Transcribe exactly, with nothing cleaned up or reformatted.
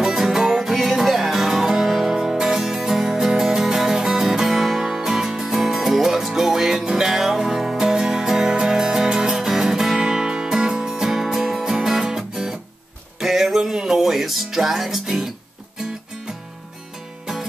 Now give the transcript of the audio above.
What's going down? What's going down? Paranoia strikes deep.